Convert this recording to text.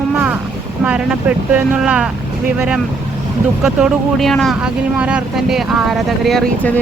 ഉമ്മ മരണപ്പെട്ടു എന്നുള്ള വിവരം ദുഃഖത്തോടു കൂടിയാണ് അഖിൽ മാരാർ തന്റെ ആരാധകരെ അറിയിച്ചത്.